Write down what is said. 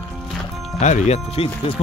Här är jättefint. Det är små.